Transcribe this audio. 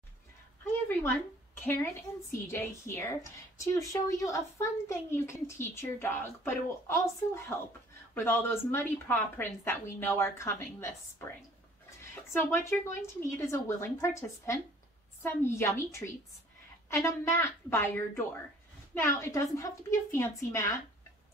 Hi everyone, Karen and CJ here to show you a fun thing you can teach your dog, but it will also help with all those muddy pawprints that we know are coming this spring. So what you're going to need is a willing participant, some yummy treats, and a mat by your door. Now, it doesn't have to be a fancy mat.